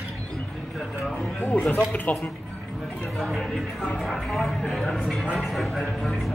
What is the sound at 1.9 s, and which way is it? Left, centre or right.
Speech, left.